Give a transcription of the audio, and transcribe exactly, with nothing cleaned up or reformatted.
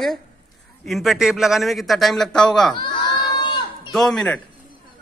इन पे टेप लगाने में कितना टाइम लगता होगा? दो मिनट।